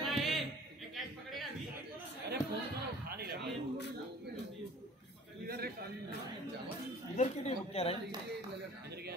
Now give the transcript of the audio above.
अरे फोन करो, उठा नहीं रहा। इधर क्यों नहीं क्या रहा है?